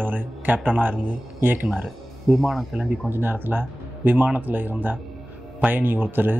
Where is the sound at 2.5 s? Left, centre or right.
Centre.